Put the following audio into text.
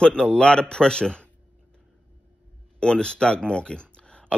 Putting a lot of pressure on the stock market. A